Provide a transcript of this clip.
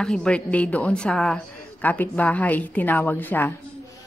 Naki-birthday doon sa kapitbahay. Tinawag siya.